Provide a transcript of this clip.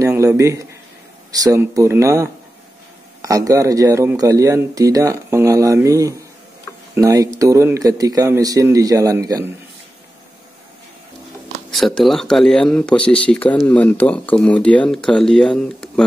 Yang lebih sempurna agar jarum kalian tidak mengalami naik turun ketika mesin dijalankan. Setelah kalian posisikan mentok, kemudian kalian